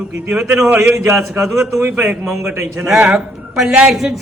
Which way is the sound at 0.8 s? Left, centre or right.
Right.